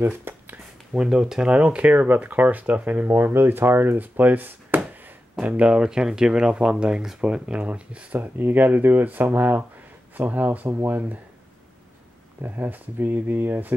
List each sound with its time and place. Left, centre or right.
0.0 s speech: right
0.9 s speech: right
3.1 s speech: right
5.4 s speech: right
8.2 s speech: right
12.4 s speech: right